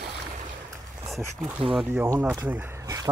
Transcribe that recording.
Dass der Stufen über die Jahrhunderte